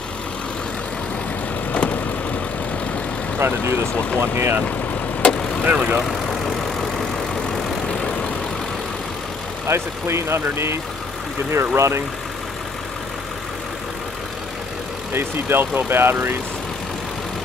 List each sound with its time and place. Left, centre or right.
1.7 s vehicle: left
3.3 s speech: right
3.9 s speech: left
4.2 s speech: right
5.2 s vehicle: centre
5.8 s speech: right
6.0 s vehicle: centre
9.7 s speech: right
15.1 s speech: right